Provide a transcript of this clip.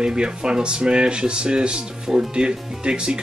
Maybe a Final Smash assist for Dixie.